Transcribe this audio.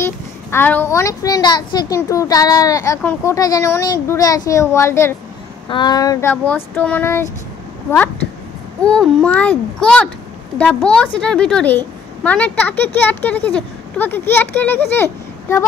আর অনেক ফ্রেন্ড আছে, কিন্তু তারা এখন কোথায় জানে, অনেক দূরে আছে ওয়ার্ল্ডের। আর দ্য বস তো মনে হয়, what, oh my god, the boss এটার ভিতরে, মানে তাকে কে আটকে রেখেছে? তোমাকে কে আটকে রেখেছে? দ্য